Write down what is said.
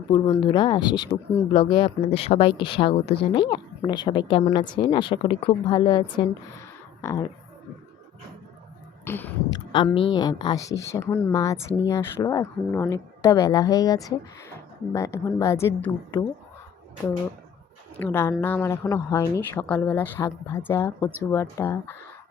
বন্ধুরা, আশিস কুকিং ব্লগে আপনাদের সবাইকে স্বাগত জানাই। আপনারা সবাই কেমন আছেন? আশা করি খুব ভালো আছেন। আর আমি আশিস এখন মাছ নিয়ে আসলো, এখন অনেকটা বেলা হয়ে গেছে, বা এখন বাজে 2টো। তো রান্না আমার এখনও হয়নি। সকালবেলা শাক ভাজা, কচু বাটা।